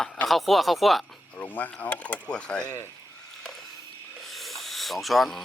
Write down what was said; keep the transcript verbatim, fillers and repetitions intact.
เอาข้าวคั่วข้าวคั่ว เอาลงมาเอาข้าวคั่วใส่ สองช้อน